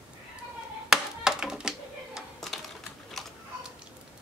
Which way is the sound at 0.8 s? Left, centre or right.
Centre.